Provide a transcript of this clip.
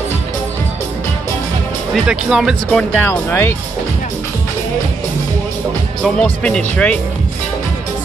See, the kilometers going down, right? It's almost finished, right?